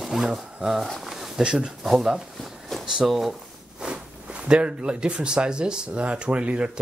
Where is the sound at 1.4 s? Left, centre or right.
Centre.